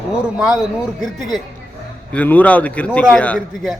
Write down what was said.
100 மாத 100 கிருத்திகை. இது 100வது கிருத்திகையா? 100வது கிருத்திகை.